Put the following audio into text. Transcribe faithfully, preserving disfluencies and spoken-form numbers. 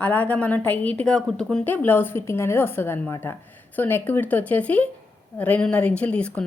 అలాగా మనం టైట్గా కుట్టుకుంటే బ్లౌజ్ ఫిట్టింగ్ అనేది వస్తుంది అనమాట. So neck width వచ్చేసి రెండున్నర ఇంచులు తీసుకున్నాను.